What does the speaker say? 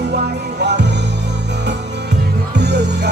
ไว้วัน